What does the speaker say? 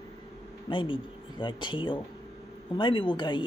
Maybe we go teal. Or maybe we'll go